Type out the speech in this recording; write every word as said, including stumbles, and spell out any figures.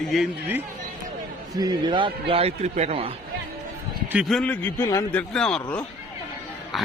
ఏంటిది? శ్రీ విరాట్ గాయత్రి పీఠమా? టిఫిన్లు గిఫిన్లు అన్ని తింటున్నారు.